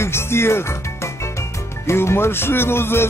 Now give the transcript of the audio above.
Всех и в машину за.